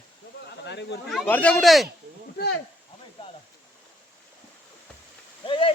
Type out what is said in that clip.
वरच्या कुठे?